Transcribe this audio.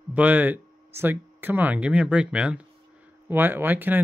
But it's like, come on, give me a break, man. Why can I